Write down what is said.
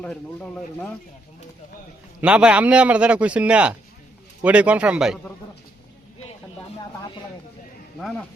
না ভাই, আপনি আমার যেটা কইছেন না ওটাই কনফার্ম ভাই। না না।